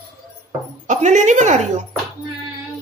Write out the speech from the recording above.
अपने लिए नहीं बना रही हो?